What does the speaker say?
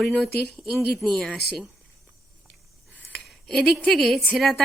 পরিণতির ইঙ্গিত নিয়ে আসে। এদিক থেকে ছেঁড়া।